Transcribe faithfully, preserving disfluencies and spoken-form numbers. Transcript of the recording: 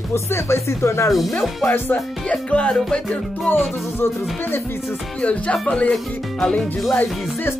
Você vai se tornar o meu parça e, é claro, vai ter todos os outros benefícios que eu já falei aqui, além de lives.